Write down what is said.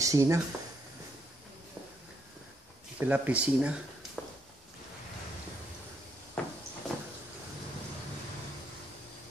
Piscina. Esta es la piscina.